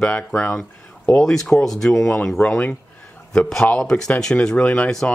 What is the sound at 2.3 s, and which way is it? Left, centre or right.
Speech, centre.